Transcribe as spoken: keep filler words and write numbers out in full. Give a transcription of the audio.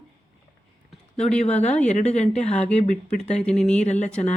ನೋಡಿ, ಇವಾಗ ಎರಡು ಗಂಟೆ ಹಾಗೆ ಬಿಟ್ಬಿಡ್ತಾ ಇದ್ದೀನಿ. ನೀರೆಲ್ಲ ಚೆನ್ನಾಗಿ.